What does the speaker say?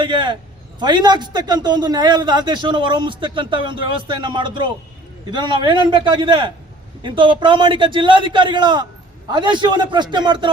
Fine ಹಾಕಿಸ್ತಕ್ಕಂಥ ಒಂದು ನ್ಯಾಯಾಲಯದ ಆದೇಶವನ್ನು ಹೊರಹೊಮ್ಮಿಸ್ತಕ್ಕಂಥ ಒಂದು ವ್ಯವಸ್ಥೆಯನ್ನ ಮಾಡಿದ್ರು. ಇದನ್ನು ನಾವೇನನ್ಬೇಕಾಗಿದೆ? ಇಂಥ ಒಬ್ಬ ಪ್ರಾಮಾಣಿಕ ಜಿಲ್ಲಾಧಿಕಾರಿಗಳ ಆದೇಶವನ್ನು ಪ್ರಶ್ನೆ ಮಾಡ್ತಾರೆ.